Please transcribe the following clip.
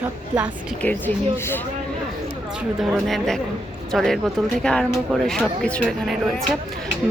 সব প্লাস্টিকের জিনিস ধরনের, দেখো জলের বোতল থেকে আরম্ভ করে সব কিছু এখানে রয়েছে।